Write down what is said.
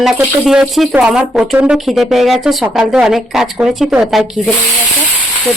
রান্না করতে দিয়েছি। তো আমার প্রচন্ড খিদে পেয়ে গেছে, সকাল থেকে অনেক কাজ করেছি তো তাই খিদে লেগে গেছে। তো।